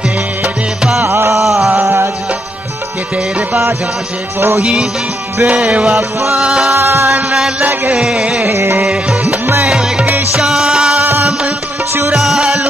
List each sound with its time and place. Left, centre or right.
1.0 s a sound: right
1.4 s a sound: centre
1.8 s music: right
4.6 s music: centre
6.7 s music: right
7.6 s music: right
8.0 s music: centre
8.5 s music: right
9.7 s music: centre
12.1 s music: centre